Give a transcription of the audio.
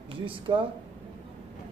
Jusqu'à.